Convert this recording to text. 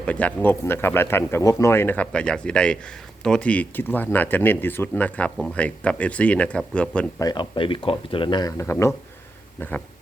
ประหยัดงบนะครับหลายท่านก็งบน้อยนะครับก็อยากสิได้ตัวที่คิดว่าน่าจะเน้นที่สุดนะครับ ผมให้กับ FC นะครับเพื่อเพิ่นไปเอาไปวิเคราะห์พิจารณานะครับเนาะ นะครับ